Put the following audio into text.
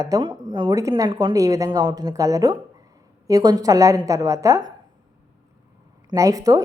అర్థం. ఉడికిందనుకోండి ఈ విధంగా ఉంటుంది కలరు. ఇది కొంచెం చల్లారిన తర్వాత నైఫ్తో.